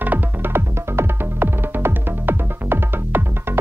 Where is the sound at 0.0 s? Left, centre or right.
Right.